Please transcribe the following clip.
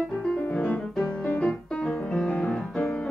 (no speech)